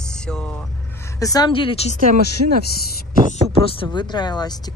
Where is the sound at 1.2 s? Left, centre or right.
Centre.